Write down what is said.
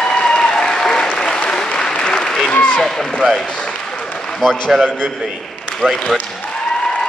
In second place, Marcello Goodley, Great Britain.